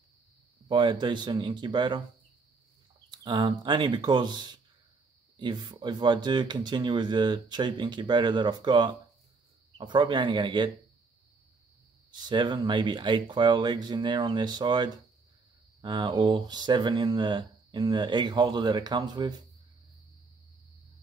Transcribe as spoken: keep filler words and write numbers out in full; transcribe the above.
Buy a decent incubator. Um, only because if, if I do continue with the cheap incubator that I've got, I'm probably only gonna get seven, maybe eight quail eggs in there on their side, uh, or seven in the in the egg holder that it comes with.